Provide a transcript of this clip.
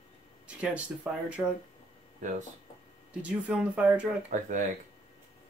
Did you catch the fire truck? Yes. Did you film the fire truck? I think.